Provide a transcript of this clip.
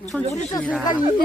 촌 출신이라.